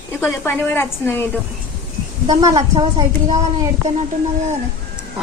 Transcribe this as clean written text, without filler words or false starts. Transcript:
కొద్దిగా పని పడి వచ్చిన ఇటు. దమ్మా లచ్చవ్వ సైకిల్ కావాలని ఎడుతున్నట్టున్నది కదా.